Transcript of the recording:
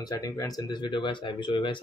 Setting. Friends, in this video guys, I will show you guys.